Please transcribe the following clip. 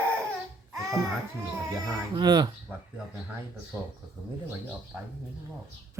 เขามาหาชื่อก็จะให้ เออ ว่าเอาไปให้ประสบก็คือไม่ได้ว่าจะเอาไปไม่ได้ว่า